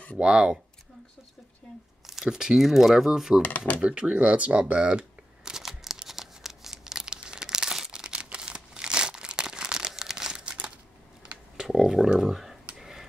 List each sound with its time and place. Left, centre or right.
0.2 s speech: centre
2.0 s speech: centre
3.4 s speech: left
4.0 s speech: centre
5.6 s crumpling: centre
11.2 s typing: centre
11.7 s a sound: centre